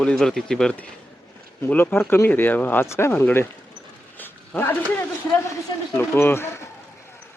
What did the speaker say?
Police भरतीची भरती. मुलं फार कमी आहे रे आज. काय भानगड आहे? लोक.